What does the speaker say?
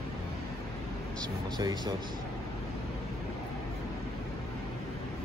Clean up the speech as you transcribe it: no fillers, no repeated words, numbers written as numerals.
Tapos mga soy sauce.